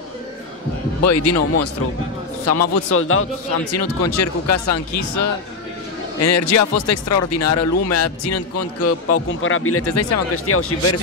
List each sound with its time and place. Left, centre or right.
1.0 s speech: left
3.7 s speech: left